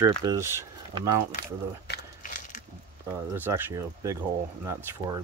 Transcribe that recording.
Strip is a mount for the, there's actually a big hole, and that's for